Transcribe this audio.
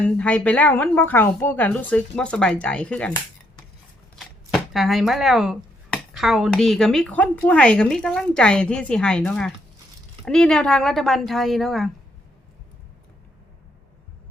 ให้ไปแล้วมันบ่เข้าปู่ก็รู้สึกบ่สบายใจคือกัน ถ้าให้มาแล้วเข้าดีก็มีคนผู้ให้ก็มีกำลังใจที่สิให้เนาะค่ะ อันนี้แนวทางรัฐบาลไทยเนาะค่ะ